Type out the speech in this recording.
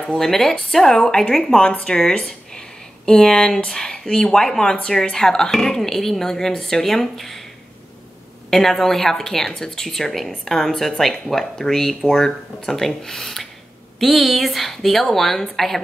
Limit it. So I drink Monsters, and the white Monsters have 180 milligrams of sodium, and that's only half the can, so it's 2 servings. So it's like, what, 3, 4, something. These, the yellow ones, I have